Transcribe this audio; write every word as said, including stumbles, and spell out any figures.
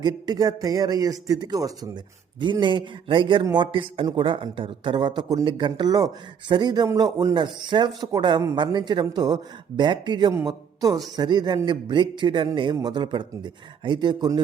గట్టిగా తయారయ్యే స్థితికి వస్తుంది. దీన్నే రైగర్ మార్టిస్ అని కూడా అంటారు. తర్వాత కొన్ని గంటల్లో శరీరంలో ఉన్న సెల్స్ కూడా మరణించడంతో బ్యాక్టీరియా మొత్తం శరీరాన్ని బ్రేక్ చేయడాన్ని మొదలు పెడుతుంది. అయితే కొన్ని.